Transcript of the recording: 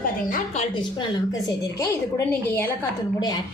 பார்த்திங்கன்னா 1/4 டீஸ்பூன் அளவுக்கு சேர்த்திருக்கேன். இது கூட நீங்கள் ஏலக்காய் தூள் கூட ஆட்